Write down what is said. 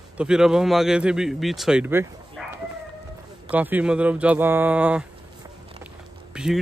तो फिर अब हम आ गए थे बीच साइड पे, काफ़ी मतलब ज़्यादा भीड़।